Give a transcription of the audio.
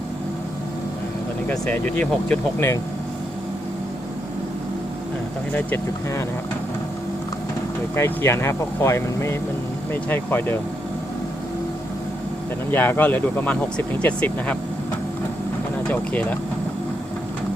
ตอนนี้กระแสอยู่ที่ 6.61ต้องให้ได้ 7.5 นะครับ หรือใกล้เคียงนะครับ เพราะคอยมันไม่ใช่คอยเดิม แต่น้ำยาก็เหลือดูดประมาณ 60-70 นะครับ ก็น่าจะโอเคแล้ว